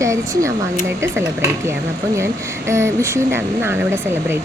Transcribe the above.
വിചാരിച്ച് ഞാൻ വന്നിട്ട് സെലിബ്രേറ്റ് ചെയ്യാമെന്ന്. അപ്പോൾ ഞാൻ വിഷുവിന്റെ അന്നാണ് ഇവിടെ സെലിബ്രേറ്റ്.